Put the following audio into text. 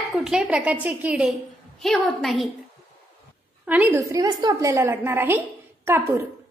कुठल्याही प्रकारचे किडे हे होत नाहीत. आणि दुसरी वस्तू आपल्याला लागणार आहे कापूर.